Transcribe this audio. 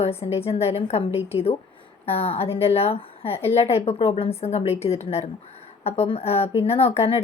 Percentage എന്തായാലും complete ചെയ്തു. അതിന്റെ എല്ലാ ടൈപ്പ് പ്രോബ്ലംസും കംപ്ലീറ്റ് ചെയ്തിട്ടുണ്ടായിരുന്നു. അപ്പം പിന്നെ നോക്കാൻ.